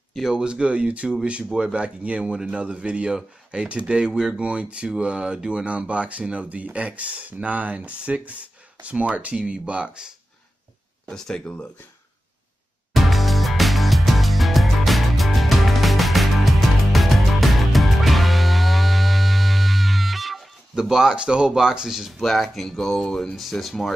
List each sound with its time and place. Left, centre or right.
0.3 s speech: centre
11.1 s speech: centre
12.9 s music: centre
20.9 s speech: centre
23.3 s speech: centre